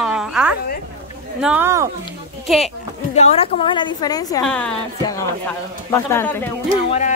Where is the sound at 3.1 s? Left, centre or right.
Left.